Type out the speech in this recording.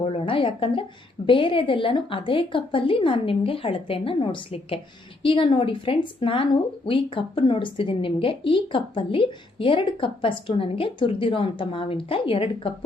ತಗೊಳ್ಳೋಣ, ಯಾಕಂದರೆ ಬೇರೆದೆಲ್ಲನೂ ಅದೇ ಕಪ್ಪಲ್ಲಿ ನಾನು ನಿಮಗೆ ಅಳತೆಯನ್ನು ನೋಡಿಸ್ಲಿಕ್ಕೆ. ಈಗ ನೋಡಿ ಫ್ರೆಂಡ್ಸ್, ನಾನು ಈ ಕಪ್ ನೋಡಿಸ್ತಿದ್ದೀನಿ ನಿಮಗೆ. ಈ ಕಪ್ಪಲ್ಲಿ 2 ಕಪ್ಪಷ್ಟು ನನಗೆ ತುರಿದಿರೋ ಅಂಥ ಮಾವಿನಕಾಯಿ 2 ಕಪ್ಪು.